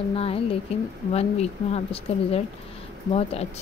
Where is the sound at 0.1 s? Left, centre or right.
Left.